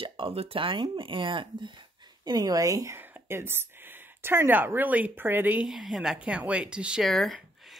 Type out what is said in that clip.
All the time. And anyway, it's turned out really pretty, and I can't wait to share.